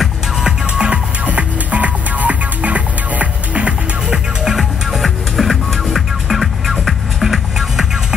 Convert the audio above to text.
(no speech)